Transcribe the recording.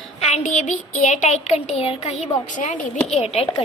And ये भी air tight container का ही बॉक्स है एंड ये भी एयर टाइट।